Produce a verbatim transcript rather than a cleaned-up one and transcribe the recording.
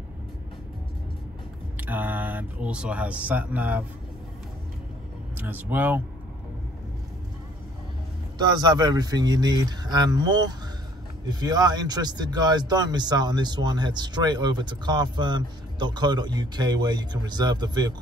And also has sat nav as well. Does have everything you need and more. If you are interested, guys, don't miss out on this one. Head straight over to car firm dot co dot U K where you can reserve the vehicle.